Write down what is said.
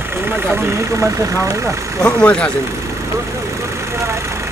यहीँको मान्छे थाहा हुँदैन? मलाई थाहा छैन।